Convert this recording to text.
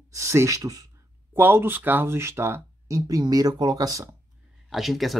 Sextos, qual dos carros está em primeira colocação? A gente quer saber.